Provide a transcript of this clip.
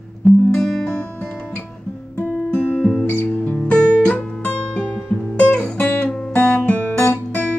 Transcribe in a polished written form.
(no speech)